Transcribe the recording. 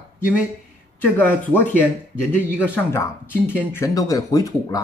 因为这个昨天人家一个上涨，今天全都给回吐了。